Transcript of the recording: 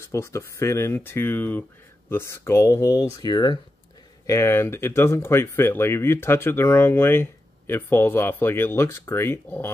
Supposed to fit into the skull holes here, and it doesn't quite fit. Like, if you touch it the wrong way, it falls off. Like, it looks great.